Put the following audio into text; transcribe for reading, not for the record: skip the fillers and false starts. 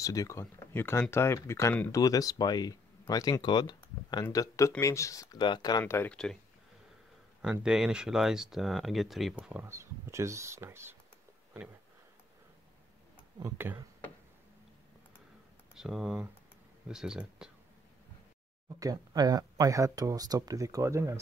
Studio Code. You can do this by writing code, and dot dot means the current directory, and they initialized a Git repo for us, which is nice. Anyway, okay, so this is it. Okay, I had to stop the coding and